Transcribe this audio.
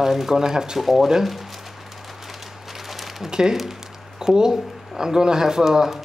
I'm gonna have to order. Okay, cool. I'm gonna have a